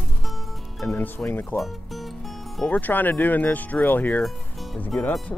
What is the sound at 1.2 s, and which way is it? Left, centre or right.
Speech, centre.